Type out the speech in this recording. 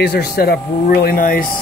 These are set up really nice.